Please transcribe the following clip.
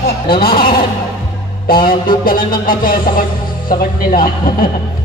Naman! Tawag pa lang ng kape sa court nila.